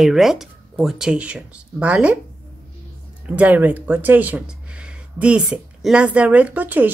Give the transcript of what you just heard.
Direct quotations, ¿vale? Direct quotations. Dice, las direct quotations.